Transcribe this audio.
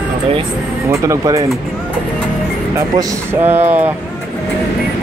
Okay, tumutunog pa rin. Tapos,